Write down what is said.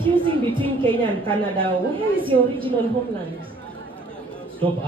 Choosing between Kenya and Canada, where is your original homeland? Stop.